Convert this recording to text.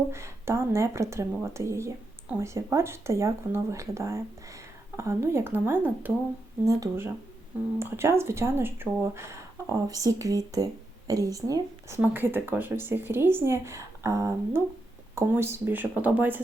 Та не притримувати її. Ось, як бачите, як воно виглядає. Ну, як на мене, то не дуже. Хоча, звичайно, що всі квіти різні, смаки також у всіх різні. Ну, комусь більше подобається.